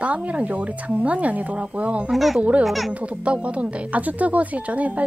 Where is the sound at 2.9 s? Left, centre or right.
Right.